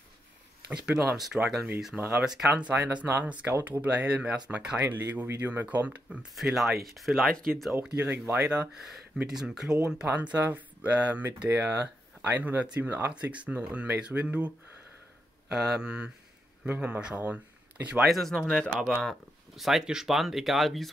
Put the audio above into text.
Ich bin noch am struggeln, wie ich es mache. Aber es kann sein, dass nach dem Scout-Truppler-Helm erstmal kein Lego-Video mehr kommt. Vielleicht. Vielleicht geht es auch direkt weiter mit diesem Klonpanzer, mit der 187. und Mace Windu. Müssen wir mal schauen. Ich weiß es noch nicht, aber seid gespannt, egal wie es